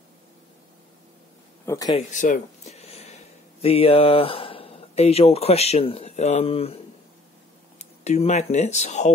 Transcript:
Okay, so the age-old question, do magnets hold